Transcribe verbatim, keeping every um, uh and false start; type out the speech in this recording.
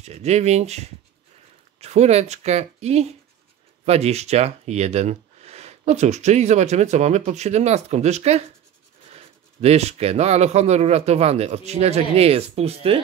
dziewięć, czwóreczka i dwadzieścia jeden. No cóż, czyli zobaczymy, co mamy pod siedemnastką. Dyszkę? Dyszkę. No ale honor uratowany. Odcineczek nie jest pusty.